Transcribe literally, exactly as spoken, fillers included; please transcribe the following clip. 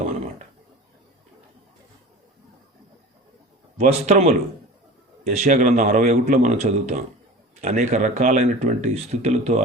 అన్నమాట. వస్త్రములు యెషయా గ్రంథం అరవై ఒకటిలో మనం చదువుతాం. అనేక రకాలైనటువంటి స్థుతులతో.